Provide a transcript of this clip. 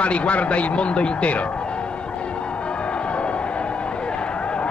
Guarda il mondo intero.